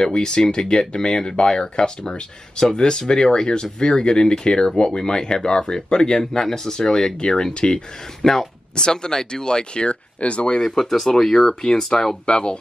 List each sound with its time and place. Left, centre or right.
0.0 s speech: left
8.2 s speech: centre
8.7 s speech: left
10.6 s speech: centre
12.3 s speech: left